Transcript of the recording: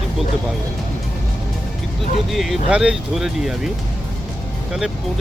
বলতে পারবো না, কিন্তু যদি এভারেজ ধরে নিই আমি, তাহলে 0.75।